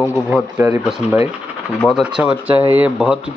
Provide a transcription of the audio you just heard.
लोगों को बहुत प्यारी पसंद आई। बहुत अच्छा बच्चा है ये, बहुत।